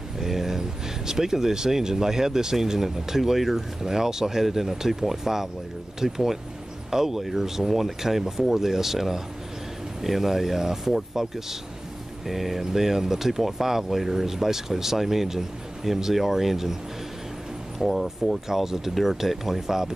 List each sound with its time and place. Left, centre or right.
0.2 s speech: centre
17.7 s speech: centre
18.5 s speech: centre